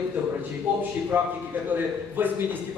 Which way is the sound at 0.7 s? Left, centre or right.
Right.